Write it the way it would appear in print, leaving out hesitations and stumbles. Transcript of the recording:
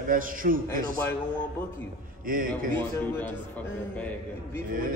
That's true. Ain't nobody gonna want to book you. Yeah, Never want to do nothing to fuck that bag up. You beefing with